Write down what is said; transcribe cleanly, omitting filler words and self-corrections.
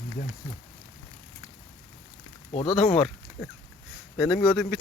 Midemsi. Orada da mı var? Benim gördüğüm bir